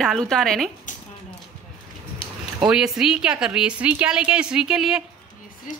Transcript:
ढाल उतारे नहीं। और ये श्री क्या कर रही है? श्री क्या लेके आई श्री के लिए?